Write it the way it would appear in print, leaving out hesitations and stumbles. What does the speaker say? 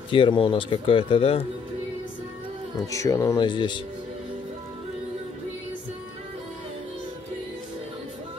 Термо у нас какая-то, да? Ну, что она у нас здесь?